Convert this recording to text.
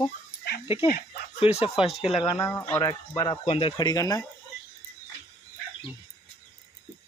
ठीक है, फिर से फर्स्ट गियर लगाना और एक बार आपको अंदर खड़ी करना है।